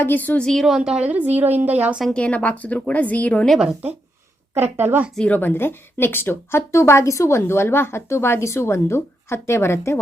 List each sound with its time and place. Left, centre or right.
0.0 s a woman's voice: left
0.4 s a woman's voice: centre
0.8 s a woman's voice: centre
1.0 s a woman's voice: right
2.1 s a woman's voice: centre
4.8 s speech: right
5.3 s a woman's voice: left